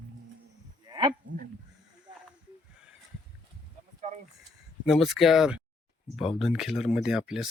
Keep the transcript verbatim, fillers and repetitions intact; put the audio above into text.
नमस्कार. बावधन खिलारमध्ये आपल्या.